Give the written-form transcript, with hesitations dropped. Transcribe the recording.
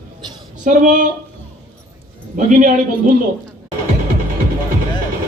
सर्व भगिनी आणि बंधूंनो.